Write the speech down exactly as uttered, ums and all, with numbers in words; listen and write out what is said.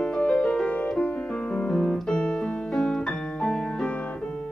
(no speech)